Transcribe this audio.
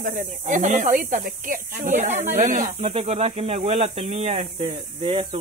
René. Esa rosadita, ve qué chula. René, ¿no te acordás que mi abuela tenía de esto?